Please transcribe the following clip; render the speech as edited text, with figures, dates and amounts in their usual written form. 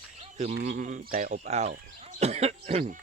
ครึ้มแต่อบอ้าว